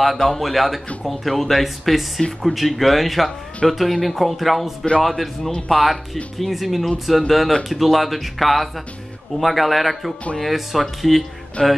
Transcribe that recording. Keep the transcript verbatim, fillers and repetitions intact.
Dá uma olhada que o conteúdo é específico de ganja. Eu tô indo encontrar uns brothers num parque, quinze minutos andando aqui do lado de casa. Uma galera que eu conheço aqui uh,